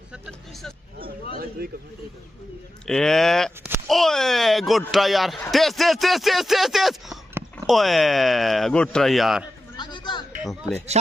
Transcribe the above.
ए ओए good try यार, तेज तेज तेज तेज तेज तेज, ओए गुड ट्राई यार। प्ले।